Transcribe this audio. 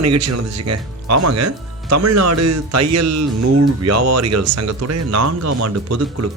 நிகழ்ச்சி நடந்துச்சுங்க. ஆமாங்க, தமிழ்நாடு தையல் நூல் வியாபாரிகள் சங்கத்துடைய 4ஆம் ஆண்டு பொதுக்குழு.